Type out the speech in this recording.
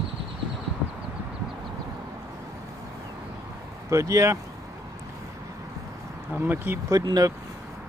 But yeah, I'm gonna keep putting up.